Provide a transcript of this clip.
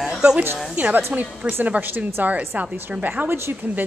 But which, you know, about 20% of our students are at Southeastern. But how would you convince